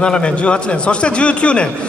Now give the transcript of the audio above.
年、18年、そして19年。